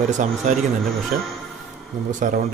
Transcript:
അവർ സംസാരിക്കുന്നുണ്ട്, പക്ഷേ നമുക്ക് സറൗണ്ട്.